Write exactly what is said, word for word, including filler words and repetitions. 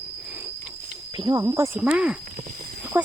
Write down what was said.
พี่น้องก็สิมา ก็